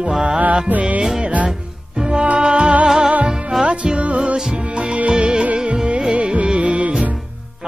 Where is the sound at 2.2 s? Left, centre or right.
Right.